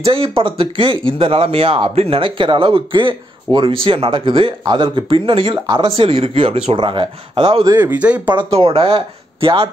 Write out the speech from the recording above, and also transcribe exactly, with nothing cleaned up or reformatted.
விஜய் படத்துக்கு இந்த நிலைமையா அப்படின்னு நினைக்கிற அளவுக்கு ஒரு விஷயம் நடக்குது. அதற்கு பின்னணியில் அரசியல் இருக்கு அப்படின்னு சொல்றாங்க. அதாவது விஜய் படத்தோட தியேட்டர்.